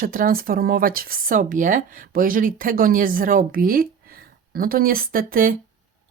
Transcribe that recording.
Przetransformować w sobie, bo jeżeli tego nie zrobi, no to niestety.